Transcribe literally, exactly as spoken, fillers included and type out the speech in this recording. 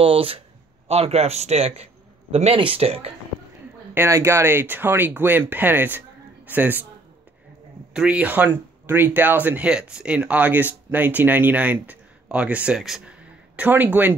Autograph stick, the mini stick. And I got a Tony Gwynn pennant since three hundred, three thousand hits in August nineteen ninety-nine, August sixth. Tony Gwynn.